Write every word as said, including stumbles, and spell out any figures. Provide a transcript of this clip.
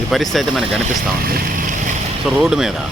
ఈ పరిస్థితి అయితే మనకు కనిపిస్తూ ఉంది. సో రోడ్డు మీద.